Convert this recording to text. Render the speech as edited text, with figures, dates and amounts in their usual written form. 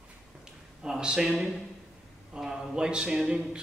Sanding, light sanding.